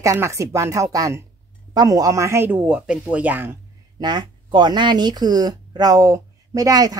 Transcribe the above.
การหมัก10 วันเท่ากัน ป้าหมูเอามาให้ดูเป็นตัวอย่างนะ ก่อนหน้านี้คือเราไม่ได้ท